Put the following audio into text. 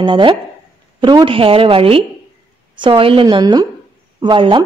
Root hair വഴി സോയിലിൽ നിന്നും വെള്ളം.